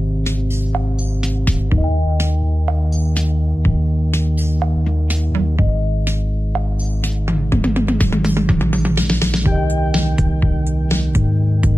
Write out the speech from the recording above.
(no speech)